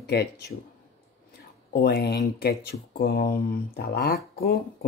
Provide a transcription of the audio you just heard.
Ketchup o en ketchup con tabasco.